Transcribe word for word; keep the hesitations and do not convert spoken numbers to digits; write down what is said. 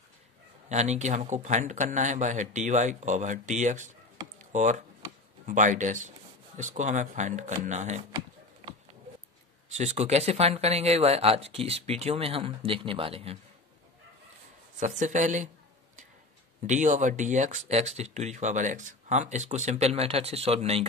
यानी कि हमको फाइंड करना है वह है d y over d x और वाई डैश, इसको हमें फाइंड करना है। सो इसको कैसे फाइंड करेंगे वह आज की इस वीडियो में हम देखने वाले हैं। सबसे पहले d over d x x to the power x, हम इसको सिंपल मेथड से सॉल्व नहीं।